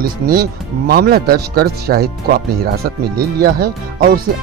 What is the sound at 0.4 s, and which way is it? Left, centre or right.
Speech, right.